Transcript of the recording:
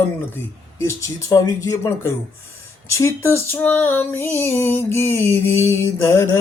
નથી. એ ચિત્ત સ્વામીજીએ પણ કહ્યું, ચિત્ત સ્વામી ગિરિધર.